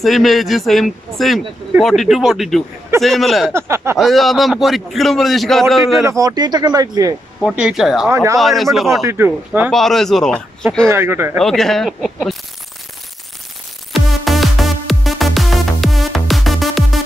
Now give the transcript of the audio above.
Same age, same 42 42 same അല്ലേ? അത് നമുക്ക് ഒരിക്കലും പ്രതീക്ഷിക്കാത്ത. 48 ഒക്കെ ഉണ്ടായിട്ടില്ലേ? 48 ആയാ? ഞാൻ വരുമ്പോൾ 42. അപ്പൊ 6 വയസ്സ് കുറവാ. ആയിക്കോട്ടെ. ഓക്കെ.